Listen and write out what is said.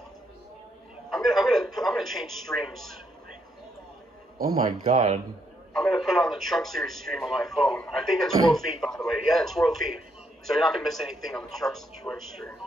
I'm gonna change streams. Oh my god. I'm gonna put on the Truck Series stream on my phone. I think that's World Feed, by the way. Yeah, it's World Feed. So you're not gonna miss anything on the Trucks Twitch stream.